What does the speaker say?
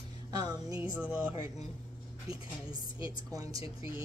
Knees a little hurting because it's going to create.